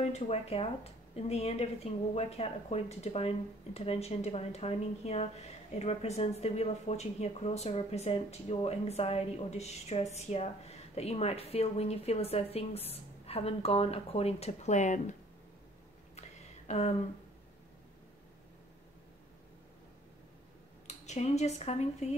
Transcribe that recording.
Going to work out. In the end, everything will work out according to divine intervention, divine timing here. It represents the Wheel of Fortune here, could also represent your anxiety or distress here that you might feel when you feel as though things haven't gone according to plan. Change is coming for you.